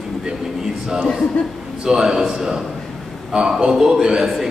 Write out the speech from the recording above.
Them in his house. So I was, although they were saying